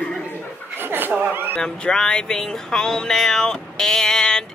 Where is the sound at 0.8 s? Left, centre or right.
Right.